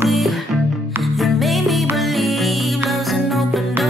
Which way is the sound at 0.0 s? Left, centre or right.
Centre.